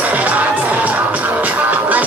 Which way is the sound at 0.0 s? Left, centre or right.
Right.